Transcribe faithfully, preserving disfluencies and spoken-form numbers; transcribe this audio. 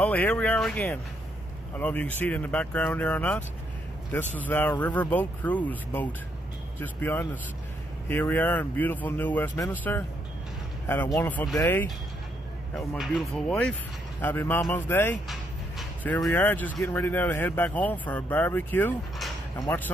Well, here we are again. I don't know if you can see it in the background there or not. This is our riverboat cruise boat just beyond us. Here we are in beautiful New Westminster. Had a wonderful day. Out with my beautiful wife. Happy Mama's Day. So here we are, just getting ready now to head back home for a barbecue and watch some.